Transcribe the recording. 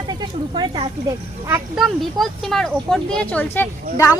থেকে শুরু করে চাষিদের একদম বিপদসীমার ওপর দিয়ে চলছে।